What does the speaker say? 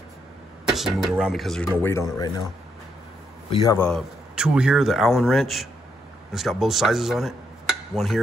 This is moving around because there's no weight on it right now. But you have a tool here, the Allen wrench, and it's got both sizes on it. One here.